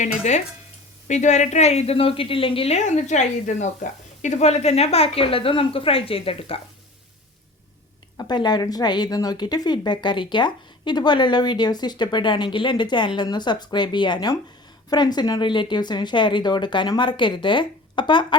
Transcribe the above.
ഇത് ഇതുവരെ ട്രൈ ചെയ്ത് നോക്കിയിട്ടില്ലെങ്കിൽ ഒന്ന് ട്രൈ ചെയ്ത് നോക്കുക. ഇതുപോലെ തന്നെ ബാക്കിയുള്ളത് നമുക്ക് ഫ്രൈ ചെയ്തെടുക്കാം. അപ്പോൾ എല്ലാവരും ട്രൈ ചെയ്ത് നോക്കിയിട്ട് ഫീഡ്ബാക്ക് അറിയിക്കുക. ഇതുപോലുള്ള വീഡിയോസ് ഇഷ്ടപ്പെടുകയാണെങ്കിൽ എന്റെ ചാനലൊന്ന് സബ്സ്ക്രൈബ് ചെയ്യാനും ഫ്രണ്ട്സിനും റിലേറ്റീവ്സിനും ഷെയർ ചെയ്ത് കൊടുക്കാനും മറക്കരുത്. അപ്പോൾ.